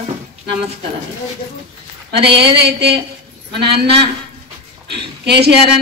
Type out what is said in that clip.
నమస్కారాలు. మరి ఏదైతే మన అన్న కేసీఆర్.